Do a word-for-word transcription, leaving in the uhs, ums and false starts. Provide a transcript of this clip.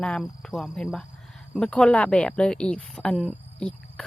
น้ำท่วมเห็นปะ มันคนละแบบเลยอีกอันอีก.